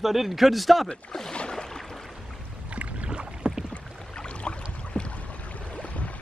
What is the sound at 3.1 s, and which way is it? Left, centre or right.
Rowboat, right.